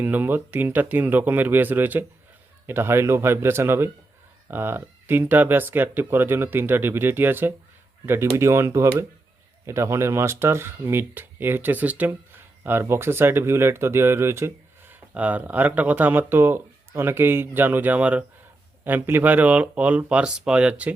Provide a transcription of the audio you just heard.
নম্বর, তিনটা তিন রকমের বেস রয়েছে। এটা high low vibration হবে। আর তিনটা ব্যাসকে অ্যাক্টিভ করার জন্য তিনটা ডিভিডিটি আছে। এটা DVD 1 2 হবে। এটা হর্নের মাস্টার মিড, এ হচ্ছে সিস্টেম। আর বক্সের সাইডে ভিউ লাইট তো দেওয়া রয়েছে। আর আরেকটা কথা, আমার তো অনেকেই জানো যে আমার অ্যাম্পলিফায়ারে অল পার্টস পাওয়া যাচ্ছে।